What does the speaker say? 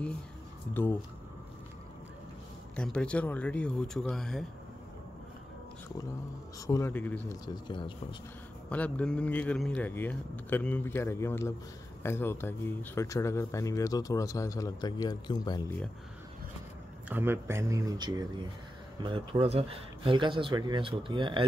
2 temperature already हो चुका है 16 डिग्री सेल्सियस के आसपास। मतलब दिन दिन की गर्मी रह गई है, गर्मी भी क्या रह गई है, मतलब ऐसा होता है कि स्वेट शर्ट अगर पहनी हुई है तो थोड़ा सा ऐसा लगता है कि यार क्यों पहन लिया, हमें पहननी नहीं चाहिए थी। मतलब थोड़ा सा हल्का सा स्वेटीनेस होती है।